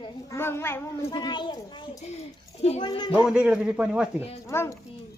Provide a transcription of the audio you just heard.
मग माय मम्मी. बघून दे इकडे, ती पाणी वाचते का? मग.